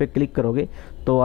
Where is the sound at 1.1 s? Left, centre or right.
Centre.